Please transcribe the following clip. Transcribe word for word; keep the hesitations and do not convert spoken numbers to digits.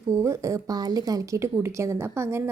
പൂവ് പാലിൽ കലക്കിയിട്ട് കുടിക്കാൻ തന്നെ. അപ്പോൾ അങ്ങനെ.